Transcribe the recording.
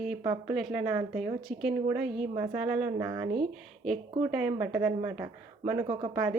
ఈ పప్పులు ఎట్లా నానుతాయో చికెన్ కూడా ఈ మసాలాలో నాని ఎక్కువ టైం పట్టదనమాట. మనకు ఒక 10.